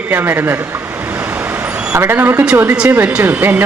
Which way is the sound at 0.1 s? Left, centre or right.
Right.